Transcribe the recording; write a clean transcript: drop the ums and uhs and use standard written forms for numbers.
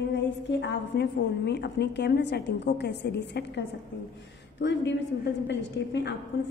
Guys कि आप अपने फ़ोन में अपने कैमरा सेटिंग को कैसे रीसेट कर सकते हैं। तो इस वीडियो में simple simple step में आपको।